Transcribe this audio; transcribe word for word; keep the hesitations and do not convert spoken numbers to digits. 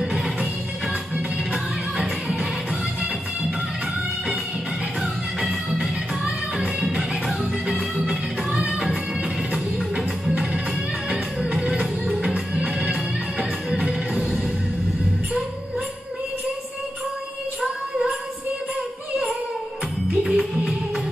तन मन में जैसे कोई ज्वाला सी बैठी है।